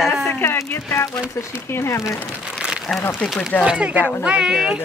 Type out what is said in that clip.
Jessica, get that one so she can't have it. I don't think we've done that one over here.